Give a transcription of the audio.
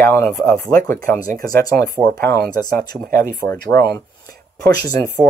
Gallon of liquid comes in, because that's only 4 pounds. That's not too heavy for a drone. Pushes in 4.